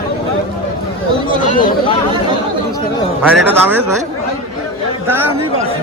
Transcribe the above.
ভাই এটা দাম হয়েছে ভাই?